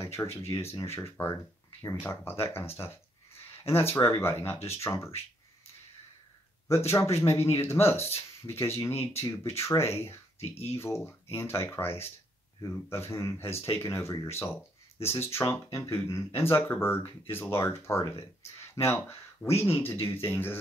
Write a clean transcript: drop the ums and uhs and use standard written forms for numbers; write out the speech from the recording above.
Church of Judas in your church bar and hear me talk about that kind of stuff. And that's for everybody, not just Trumpers. But the Trumpers maybe need it the most because you need to betray the evil Antichrist of whom has taken over your soul. This is Trump and Putin, and Zuckerberg is a large part of it. Now, we need to do things as